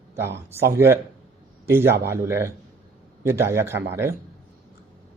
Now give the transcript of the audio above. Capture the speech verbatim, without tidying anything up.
ဒါဆောင်ရွက်ပေးကြပါလို့လည်းမေတ္တာရပ်ခံပါတယ်။